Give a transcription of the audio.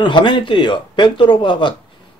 화면이 뜨요. backdrop과.